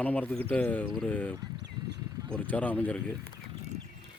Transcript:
பனை மரத்துக்கிட்ட ஒரு சிரம் அமைஞ்சிருக்கு.